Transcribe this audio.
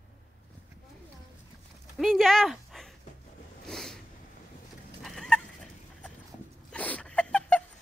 Mindjárt!